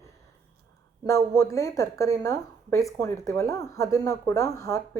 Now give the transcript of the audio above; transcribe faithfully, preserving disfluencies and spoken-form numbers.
ನಾವು ಮೊದಲೇ ತರಕಾರಿನ ಬೇಯಿಸ್ಕೊಂಡಿರ್ತೀವಲ್ಲ, ಅದನ್ನು ಕೂಡ ಹಾಕ್ಬಿಟ್ಟು.